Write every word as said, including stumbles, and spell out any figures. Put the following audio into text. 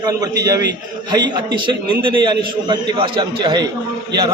वरती यावी, ही अतिशय निंदनीय आणि शोकांतिका अशी आमची आहे. या.